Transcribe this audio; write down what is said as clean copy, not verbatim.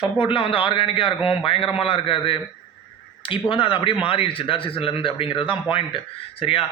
சப்போர்ட்லாம் வந்து ஆர்கானிக்காக இருக்கும், பயங்கரமாலாம் இருக்காது. இப்போ வந்து அது அப்படியே மாறிடுச்சு தேர்ட் சீசன்லேருந்து அப்படிங்கிறது தான் பாயிண்ட், சரியா?